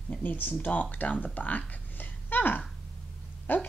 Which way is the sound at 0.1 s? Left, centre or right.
Left.